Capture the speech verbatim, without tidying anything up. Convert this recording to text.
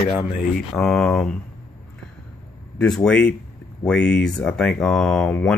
I made. Um, this weight weighs, I think, um, one.